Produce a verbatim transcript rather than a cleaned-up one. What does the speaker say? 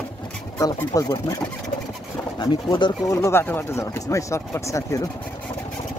तल पिपल बोटमा। हामी कोदरको वल्लो बाटोबाट झर्दैछौँ है सर्टकट साथीहरू।